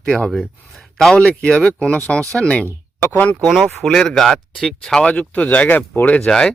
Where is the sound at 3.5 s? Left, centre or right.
Centre.